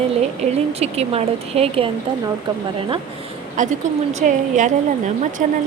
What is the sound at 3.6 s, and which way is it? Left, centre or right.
Speech, right.